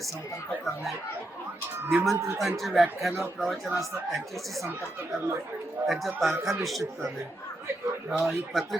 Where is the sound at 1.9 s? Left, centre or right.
Centre.